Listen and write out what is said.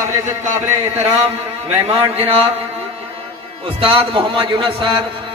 قابل عزت، قابل احترام مہمان جناب استاد محمد یونس صاحب۔